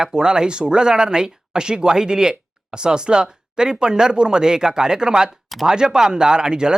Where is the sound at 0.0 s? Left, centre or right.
Right.